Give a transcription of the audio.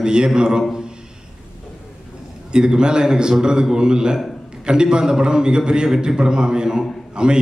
இயக்குனரும். இதுக்கு மேலே எனக்கு சொல்கிறதுக்கு ஒன்றும் இல்லை. கண்டிப்பாக அந்த படம் மிகப்பெரிய வெற்றி படமாக அமையணும்.